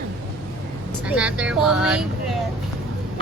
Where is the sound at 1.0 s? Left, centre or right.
Centre.